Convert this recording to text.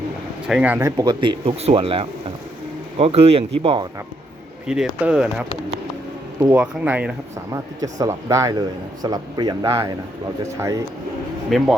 ใช้งานได้ปกติทุกส่วนแล้วนะครับ ก็คืออย่างที่บอกครับ Predator นะครับผม ตัวข้างในนะครับสามารถที่จะสลับได้เลยนะสลับเปลี่ยนได้นะเราจะใช้ เมมบอร์ด